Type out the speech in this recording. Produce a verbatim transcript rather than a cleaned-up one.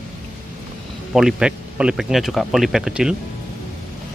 Polybag, polybagnya juga polybag kecil.